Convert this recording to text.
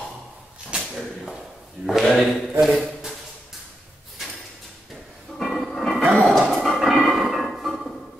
There you go. You ready? Ready. Come on.